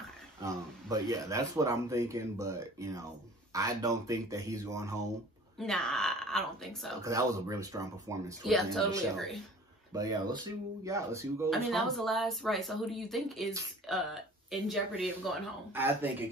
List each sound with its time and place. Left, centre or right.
0.4 s speech: centre
5.6 s speech: centre
7.0 s speech: centre
8.5 s speech: centre
9.9 s speech: centre
11.5 s speech: centre